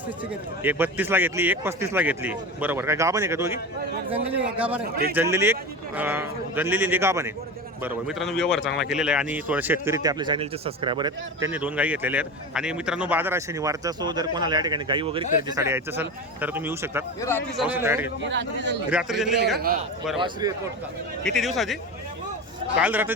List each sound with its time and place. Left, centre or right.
0.6 s a man's voice: centre
17.2 s a man's voice: centre
17.7 s speech: centre
18.3 s a man's voice: right
18.9 s a man's voice: centre
19.5 s a man's voice: right
20.1 s speech: centre
21.2 s a man's voice: centre
22.8 s a man's voice: centre